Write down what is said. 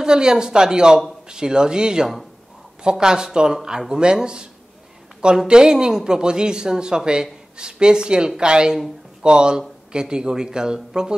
Aristotelian study of syllogism focused on arguments containing propositions of a special kind called categorical